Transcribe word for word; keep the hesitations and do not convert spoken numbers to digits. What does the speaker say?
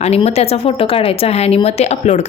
आणि मग त्याचा फोटो काढायचा आहे आणि मग ते अपलोड.